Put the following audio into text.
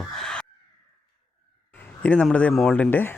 ഇനി നമ്മളിത് മോൾഡിന്റെ